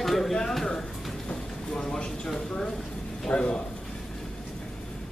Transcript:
Approve that, or you want a motion to approve? Why not?